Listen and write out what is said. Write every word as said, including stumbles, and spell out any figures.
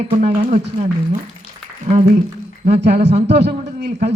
లేకున్నా కానీ వచ్చినాను నేను. అది నాకు చాలా సంతోషంగా ఉంటుంది వీళ్ళు కలిసి.